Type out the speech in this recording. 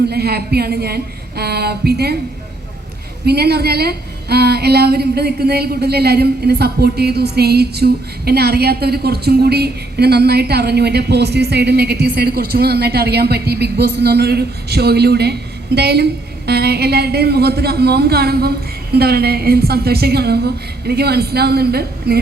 ഹാപ്പിയാണ് ഞാൻ. പിന്നെന്ന് പറഞ്ഞാൽ എല്ലാവരും ഇവിടെ നിൽക്കുന്നതിൽ കൂടുതൽ എല്ലാവരും എന്നെ സപ്പോർട്ട് ചെയ്തു, സ്നേഹിച്ചു. എന്നെ അറിയാത്തവർ കുറച്ചും കൂടി എന്നെ നന്നായിട്ട് അറിഞ്ഞു. എന്റെ പോസിറ്റീവ് സൈഡും നെഗറ്റീവ് സൈഡും കുറച്ചും കൂടി നന്നായിട്ട് അറിയാൻ പറ്റി ബിഗ് ബോസ് എന്ന് പറഞ്ഞൊരു ഷോയിലൂടെ. എന്തായാലും എല്ലാവരുടെയും മുഖം കാണുമ്പം, എന്താ പറയണ്ടേ, സന്തോഷം കാണുമ്പോൾ എനിക്ക് മനസ്സിലാവുന്നുണ്ട്.